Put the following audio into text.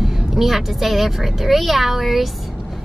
And you have to stay there for 3 hours.